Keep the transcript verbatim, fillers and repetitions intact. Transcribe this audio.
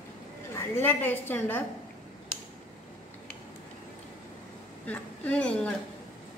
നല്ല ടേസ്റ്റ് ഉണ്ട്. നിങ്ങൾ.